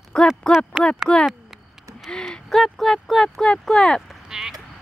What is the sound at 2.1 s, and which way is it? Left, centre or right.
Speech, centre.